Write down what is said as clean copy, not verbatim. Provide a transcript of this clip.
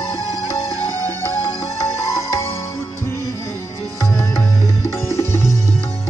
उठी है जो शर्मी।